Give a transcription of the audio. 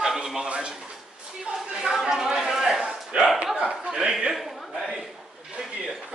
Hij doet de mandarijn. Ja? In één keer? Nee, drie keer.